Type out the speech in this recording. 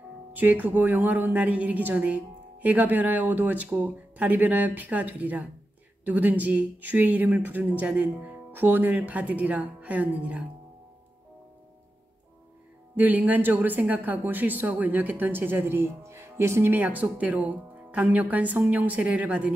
주의 크고 영화로운 날이 이르기 전에 해가 변하여 어두워지고 달이 변하여 피가 되리라. 누구든지 주의 이름을 부르는 자는 구원을 받으리라 하였느니라. 늘 인간적으로 생각하고 실수하고 연약했던 제자들이 예수님의 약속대로 강력한 성령 세례를 받으니.